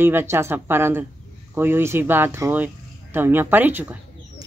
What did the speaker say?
बच्चा सब परंद कोई ऐसी बात हो तो यहाँ परे चुका।